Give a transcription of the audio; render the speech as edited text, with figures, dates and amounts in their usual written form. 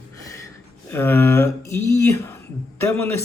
І де вони.